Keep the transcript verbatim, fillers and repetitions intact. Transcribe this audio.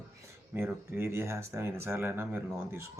మీరు క్లియర్ చేసేస్తే ఎన్నిసార్లు అయినా మీరు లోన్ తీసుకో.